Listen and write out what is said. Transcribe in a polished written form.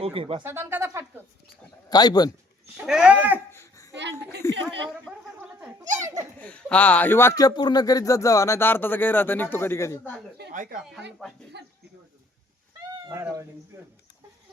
Okay, बस. सदान कदा फाटक. काय पण. हा, हे वाक्य पूर्ण करीत जात जावा, नाही तर अर्थाचा गैरअर्थ निघतो कधी कधी. ऐका.